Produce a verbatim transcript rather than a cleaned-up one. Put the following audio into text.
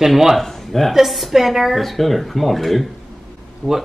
Spin what? That. The spinner. The spinner. Come on, dude. What?